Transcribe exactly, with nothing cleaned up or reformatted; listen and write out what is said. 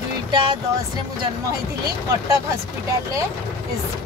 ଦୁଇଟା ଦଶରେ ମୁଁ ଜନ୍ମ ହେଇଥିଲି କଟକ ହସ୍ପିଟାଲରେ।